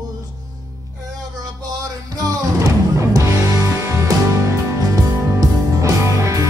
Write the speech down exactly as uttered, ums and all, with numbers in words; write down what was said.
Everybody knows.